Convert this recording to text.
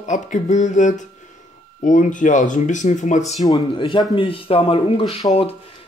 Abgebildet und ja, so ein bisschen Informationen. Ich habe mich da mal umgeschaut.